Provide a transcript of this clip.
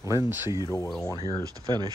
Linseed oil on here is the finish.